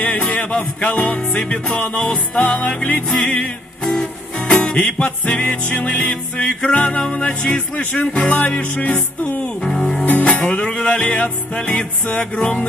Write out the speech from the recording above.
Небо в колодце бетона устало глядит, и подсвечены лица экрана в ночи слышен клавиши стук. Вдруг вдали от столицы огромный.